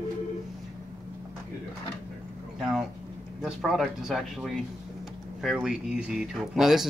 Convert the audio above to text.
Now, this product is actually fairly easy to apply. Now this